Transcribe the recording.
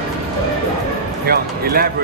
Yeah, elaborate.